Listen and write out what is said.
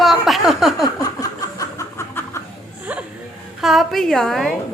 Happy yarn.